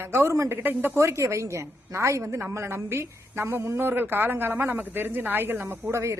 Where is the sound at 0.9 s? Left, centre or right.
Right.